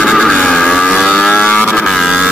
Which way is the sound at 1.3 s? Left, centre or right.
Left.